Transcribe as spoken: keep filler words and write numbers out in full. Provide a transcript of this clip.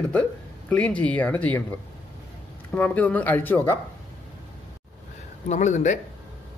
എടുത്ത് ക്ലീൻ ചെയ്യുകയാണ് ചെയ്യേണ്ടത്. അപ്പോൾ നമുക്കിതൊന്ന് അഴിച്ചു നോക്കാം. നമ്മളിതിന്റെ